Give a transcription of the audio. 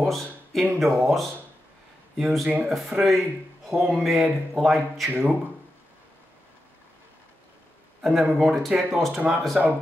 Indoors using a free homemade light tube. And then we're going to take those tomatoes out.